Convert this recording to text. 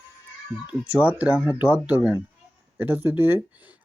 জোয়াত্রে আপনি দোয়াত ধরবেন। এটা যদি।